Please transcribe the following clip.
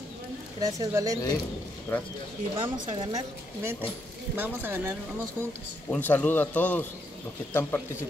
Gracias, Valente. Sí, gracias. Y vamos a ganar, vente, vamos a ganar, vamos juntos. Un saludo a todos los que están participando.